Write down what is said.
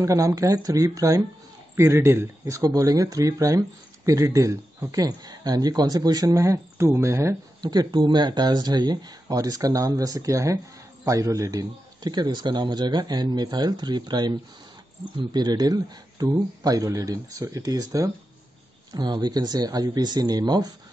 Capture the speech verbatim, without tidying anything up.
का नाम क्या है? थ्री प्राइम पिरिडिल, इसको बोलेंगे three prime pyridyl. Okay, and ये कौन से पोजीशन में है? टू में है। ओके, टू में अटैच्ड है ये, और इसका नाम वैसे क्या है? पायरोलिडिन। ठीक है, तो इसका नाम हो जाएगा N methyl three prime pyridyl two pyrrolidine. So it is the we can say I U P A C name of.